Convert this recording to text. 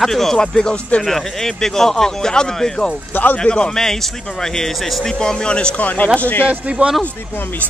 I thought you talking about Big O Stereo. Nah, it ain't Big O. Oh, the other Big O. The other Big O. I got my man, he's sleeping right here. He said, sleep on me on his car. Oh, that's what it said, sleep on him? Sleep on me.